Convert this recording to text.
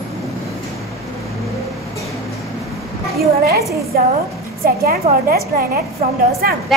Uranus is the second farthest planet from the Sun.